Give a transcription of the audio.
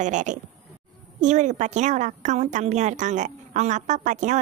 இவருக்கு பார்த்தீங்கன்னா ஒரு அக்காவும் தம்பியும் இருக்காங்க. அவங்க அப்பா பார்த்தீங்கன்னா.